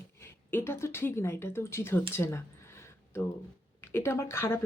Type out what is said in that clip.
এটা তো ঠিক না, এটা তো উচিত হচ্ছে না। তো এটা আমার খারাপ।